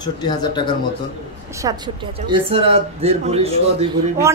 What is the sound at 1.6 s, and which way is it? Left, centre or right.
Speech, centre.